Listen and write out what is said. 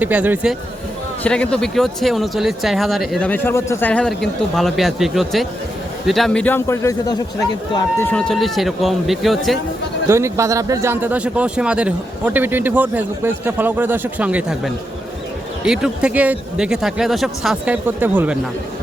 পেঁয়াজ রয়েছে সেটা কিন্তু বিক্রি হচ্ছে 39 4000 এ দামে। সর্বোচ্চ 4000 কিন্তু ভালো পেঁয়াজ বিক্রি হচ্ছে। যেটা মিডিয়াম কোয়ালিটি রয়েছে দর্শক সেটা কিন্তু 38 39 সেরকম বিক্রি হচ্ছে। দৈনিক বাজার আপডেট জানতে দর্শক অবশ্যই আমাদের OTV 24 Facebook পেজটা ফলো করে দর্শক সঙ্গেই থাকবেন। ইউটিউব থেকে দেখে থাকলে দর্শক সাবস্ক্রাইব করতে ভুলবেন না।